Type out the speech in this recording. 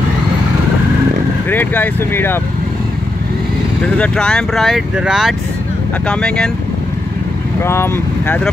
Great guys to meet up. This is a Triumph ride. The rats are coming in from Hyderabad.